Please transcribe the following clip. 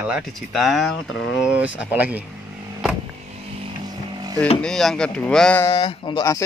Nyala digital. Terus apa lagi? Ini yang kedua untuk AC.